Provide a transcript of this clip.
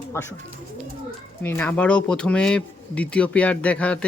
আসুন। নিন, আবারও প্রথমে দ্বিতীয় পেয়ার দেখাতে।